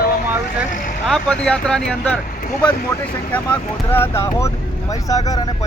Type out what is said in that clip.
કરવામાં આવ્યું છે. આ પદયાત્રાની અંદર ખૂબ જ મોટી સંખ્યામાં ગોધરા, દાહોદ, મહીસાગર અને